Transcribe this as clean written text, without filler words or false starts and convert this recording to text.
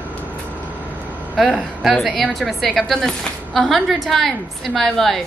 Ugh, that was an amateur mistake. I've done this 100 times in my life.